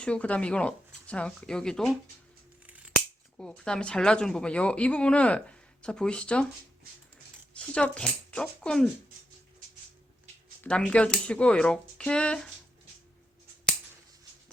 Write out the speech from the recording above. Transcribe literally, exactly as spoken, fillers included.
그 다음에 이건 어, 자, 여기도 그 다음에 잘라준 부분, 요, 이 부분을 자, 보이시죠? 시접 조금 남겨주시고 이렇게.